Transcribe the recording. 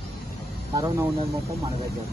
Corona ఉన్నది మొత్తం మన దగ్గర.